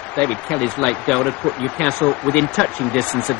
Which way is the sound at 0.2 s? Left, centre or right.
Left.